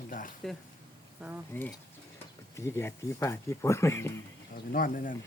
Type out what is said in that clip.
เด้อเอา นี่ ตีแดดตีฟ้าตีฝน เอาไปนอนได้นั่น